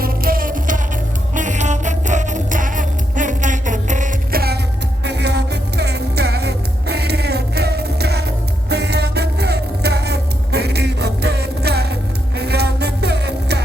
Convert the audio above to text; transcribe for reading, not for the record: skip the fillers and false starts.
เกรงใจไม่เอาไม่เกรงใจยังไงก็เกรงใจไม่เอาไม่เกรงใจไม่เอาเกรงใจไม่เอาไม่เกรงใจไม่เอาไม่เกรงใจไม่ยอมไม่เกรงใจ